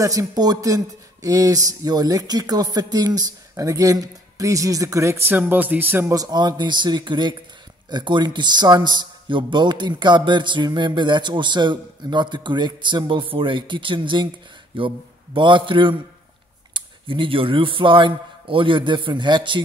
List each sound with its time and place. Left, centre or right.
0.0 s speech: right
5.3 s speech: right
6.0 s a man's voice: right
14.7 s speech: right